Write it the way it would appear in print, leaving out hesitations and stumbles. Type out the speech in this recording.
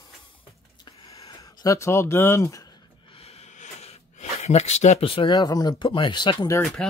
So that's all done. Next step is figure out if I'm going to put my secondary panel.